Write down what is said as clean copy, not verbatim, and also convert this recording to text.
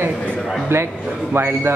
Black, while the